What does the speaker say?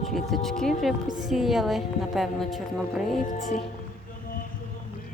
Квіточки вже посіяли, напевно, чорнобривці.